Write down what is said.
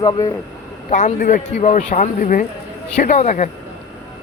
কীভাবে টান দিবে, কীভাবে শান দিবে সেটাও দেখায়।